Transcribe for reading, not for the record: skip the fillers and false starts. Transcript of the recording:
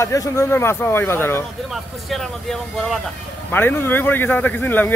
যে সুন্দর সুন্দর মাছ পাওয়া ভাই বাজারো। নদীর মাছ, কুশিয়ারা নদী এবং বড় বাঘা। বাড়ি নু দূরেই পড়ে গেছে, আমরা কিছু নিলাম।